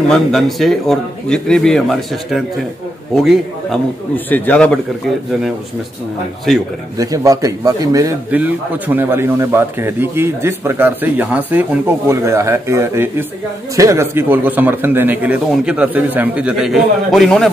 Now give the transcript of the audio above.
मन धन से और जितनी भी हमारे से स्ट्रेंथ होगी हम उससे ज्यादा बढ़ करके जो है उसमें सहयोग करेंगे। देखिए, वाकई मेरे दिल को छूने वाली इन्होंने बात कह दी कि जिस प्रकार से यहाँ से उनको कॉल गया है इस 6 अगस्त की कॉल को समर्थन देने के लिए, तो उनकी तरफ से भी सहमति जताई गई और इन्होंने।